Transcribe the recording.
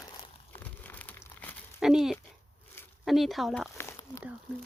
อันนี้เฒ่าแล้ว นี่ดอกหนึ่ง